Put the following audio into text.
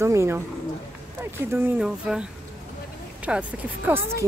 Domino. Takie dominowe. Czad, takie w kostki.